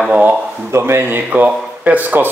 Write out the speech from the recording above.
Domenico Pesco.